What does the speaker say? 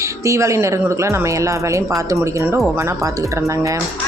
தீபாவளி நெருங்குறதுக்குள்ளே நம்ம எல்லா வேலையும் பார்த்து முடிக்கணுன்ட்டு ஒவ்வொன்றா பார்த்துக்கிட்டு இருந்தாங்க.